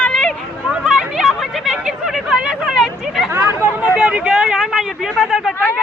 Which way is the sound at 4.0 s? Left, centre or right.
Centre.